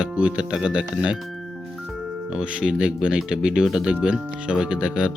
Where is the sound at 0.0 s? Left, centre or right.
Right.